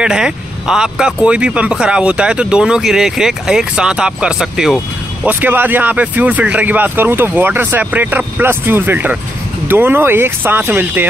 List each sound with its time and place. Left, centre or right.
0.0 s speech: centre
5.2 s speech: right